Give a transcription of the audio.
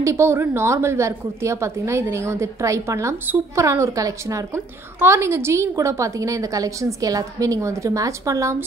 கண்டிப்பாக ஒரு நார்மல் வேர் குர்த்தியாக பார்த்தீங்கன்னா இதை நீங்கள் வந்து ட்ரை பண்ணலாம். சூப்பரான ஒரு கலெக்ஷனாக இருக்கும். ஆர் நீங்கள் ஜீன் கூட பார்த்தீங்கன்னா இந்த கலெக்ஷன்ஸ்க்கு எல்லாத்துக்குமே நீங்கள் வந்துட்டு மேட்ச் பண்ணலாம்.